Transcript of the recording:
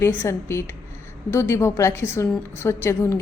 बेसन पीठ, दुधी भोपळा खिसून स्वच्छ धुवून.